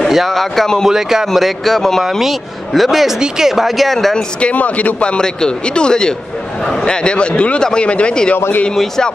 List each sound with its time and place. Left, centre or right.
0.1 s speech: centre
0.8 s speech: centre
4.4 s speech: left
8.7 s a man's voice: centre